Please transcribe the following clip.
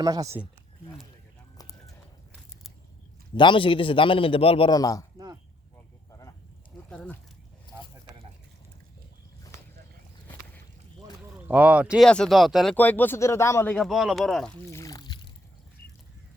মাস আছেন। দাম হয়েছে কি দামের মধ্যে বল বড় না। না। ও ঠিক আছে তো, তাহলে কয়েক বছর ধরে দাম হলে বল বড় না।